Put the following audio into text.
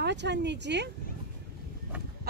Aç anneciğim.